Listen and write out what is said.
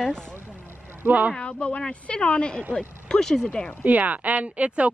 Well, now, but when I sit on it, it like pushes it down. Yeah, and it's okay.